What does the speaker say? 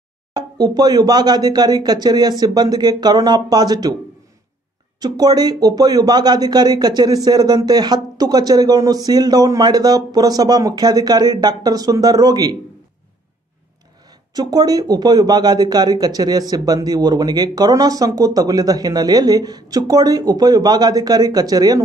ಉಪವಿಭಾಗಾಧಿಕಾರಿ ಕಚೇರಿಯ ಸಿಬ್ಬಂದಿಗೆ ಕರೋನಾ ಪಾಸಿಟಿವ್. ಚಿಕ್ಕೋಡಿ ಉಪವಿಭಾಗಾಧಿಕಾರಿ ಕಚೇರಿ ಸೇರಿದಂತೆ 10 ಕಚೇರಿಗಳನ್ನು ಸೀಲ್ ಡೌನ್ ಮಾಡಿದ ಪುರಸಭಾ ಮುಖ್ಯಾಧಿಕಾರಿ ಡಾಕ್ಟರ್ ಸುಂದರ್ ರೋಗಿ. ಚಿಕ್ಕೋಡಿ ಉಪವಿಭಾಗಾಧಿಕಾರಿ ಕಚೇರಿಯ ಸಿಬ್ಬಂದಿ ಓರ್ವನಿಗೆ ಕೊರೋನಾ ಸೋಂಕು ತಗುಲಿದ ಹಿನ್ನೆಲೆಯಲ್ಲಿ ಚಿಕ್ಕೋಡಿ ಉಪವಿಭಾಗಾಧಿಕಾರಿ ಕಚೇರಿಯನ್ನು